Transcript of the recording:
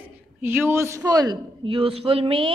Useful. Useful means